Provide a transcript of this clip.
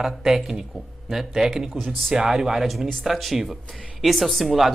Técnico, né? Técnico, judiciário, área administrativa. Esse é o simulado.